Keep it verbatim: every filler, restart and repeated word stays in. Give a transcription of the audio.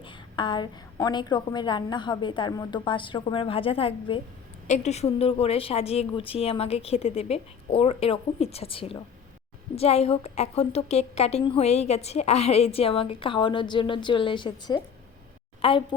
আর অনেক রকমের রান্না হবে, তার মধ্যে পাঁচ রকমের ভাজা থাকবে, একটু সুন্দর করে সাজিয়ে গুছিয়ে আমাকে খেতে দেবে, ওর এরকম ইচ্ছা ছিল। যাই হোক, এখন তো কেক কাটিং হয়েই গেছে, আর এই যে আমাকে খাওয়ানোর জন্য চলে এসেছে। আর।